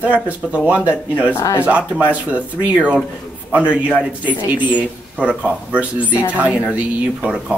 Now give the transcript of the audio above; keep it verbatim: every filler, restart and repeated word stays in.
Therapist, but the one that you know is, is optimized for the three-year-old under United States Six. A B A protocol versus the Seven. Italian or the E U protocol.